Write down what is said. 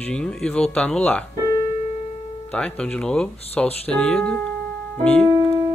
E voltar no Lá. Tá? Então, de novo, Sol sustenido, Mi,